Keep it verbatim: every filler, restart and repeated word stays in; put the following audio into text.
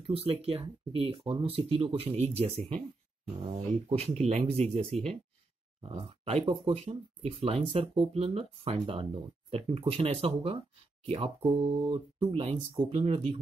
क्यों सिलेक्ट किया है? क्योंकि ऑलमोस्ट ये तीनों क्वेश्चन एक जैसे हैं, ये क्वेश्चन की लैंग्वेज एक जैसी है। Type of question, if lines are coplanar find the unknown. That mean question ऐसा होगा कि आपको two lines coplanar दी।